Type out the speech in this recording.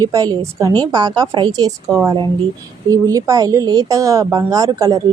ఉల్లిపాయలు వేసుకొని బాగా ఫ్రై చేసుకోవాలండి. ఈ ఉల్లిపాయలు లేతగా బంగారు కలర్.